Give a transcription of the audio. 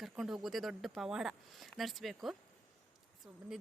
ಕರ್ಕೊಂಡು ಹೋಗೋದೇ ದೊಡ್ಡ ಪವಾಡ ನಡೆಸಬೇಕು. ಸೊ.